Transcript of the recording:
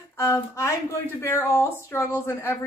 I'm going to bear all struggles and every